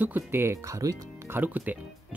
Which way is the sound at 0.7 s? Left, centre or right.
Right.